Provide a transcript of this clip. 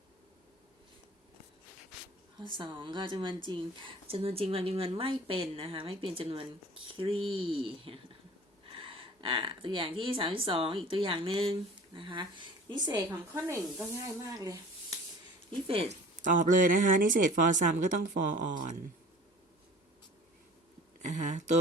ข้อ 2 ก็จำนวนจริงจำนวนจริงจำนวนไม่เป็นนะคะ ไม่เป็นจำนวนคลี่ตัวอย่างที่ 32 อีกตัวอย่างหนึ่งนะคะนิเสธของข้อ 1 ก็ง่ายมากเลย นิเสธตอบเลยนะคะ นิเสธ for some ก็ต้อง for all นะคะตัว